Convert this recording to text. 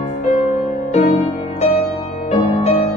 (no speech)